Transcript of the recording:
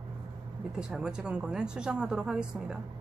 밑에 잘못 찍은 거는 수정하도록 하겠습니다.